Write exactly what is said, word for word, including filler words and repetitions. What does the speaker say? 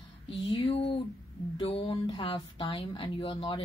You don't have time and you are not.